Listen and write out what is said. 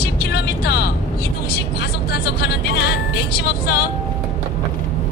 10km 이동식 과속 단속하는 데는 맹심 없어.